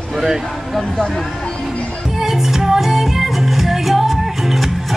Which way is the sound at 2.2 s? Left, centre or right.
Centre.